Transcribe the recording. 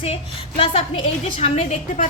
Plus আপনি এই যে সামনে দেখতে পাচ্ছেন।